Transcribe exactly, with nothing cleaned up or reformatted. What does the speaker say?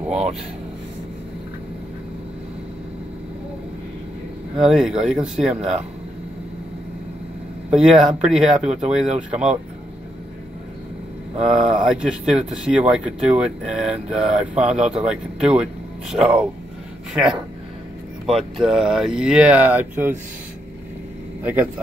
Won't. Oh, there you go. You can see them now. But yeah, I'm pretty happy with the way those come out. Uh, I just did it to see if I could do it, and uh, I found out that I could do it. So, yeah. But uh, yeah, I chose. I got.